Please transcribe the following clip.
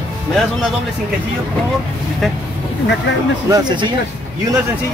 ¿Me das una doble sin quesillo, por favor? ¿Usted? Una sencilla. Y una sencilla.